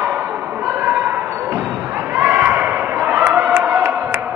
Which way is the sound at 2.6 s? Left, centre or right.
Centre.